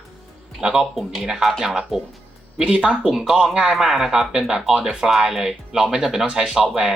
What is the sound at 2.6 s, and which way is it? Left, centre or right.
Speech, right.